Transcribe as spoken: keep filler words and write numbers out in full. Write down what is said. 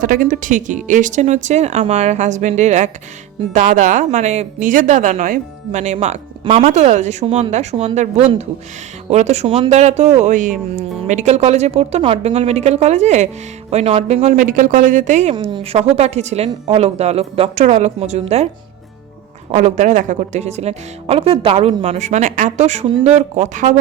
কথাটা কিন্তু ঠিকই। এসছেন হচ্ছে আমার হাজব্যান্ডের এক দাদা, মানে নিজের দাদা নয়, মানে মামাতো দাদা যে সুমনদা, সুমনদার বন্ধু। ওরা তো সুমনদারা তো ওই মেডিকেল কলেজে পড়তো, নর্থ বেঙ্গল মেডিকেল কলেজে। ওই নর্থ বেঙ্গল মেডিকেল কলেজেতেই সহপাঠী ছিলেন অলোকদা, অলোক ডক্টর অলোক মজুমদার। অলোকদারা দেখা করতে এসেছিলেন। অলোকদা দারুণ মানুষ, মানে এত সুন্দর কথা।